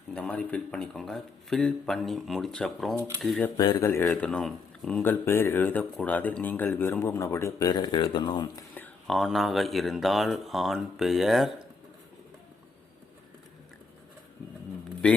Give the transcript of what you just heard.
இந்த மாதிரி ஃபில் பண்ணிக்கோங்க. ஃபில் பண்ணி முடித்த அப்புறம் கீழே பெயர்கள் எழுதணும். உங்கள் பெயர் எழுதக்கூடாது, நீங்கள் விரும்பும் நபருடைய பெயரை எழுதணும். ஆணாக இருந்தால் ஆண் பெயர்,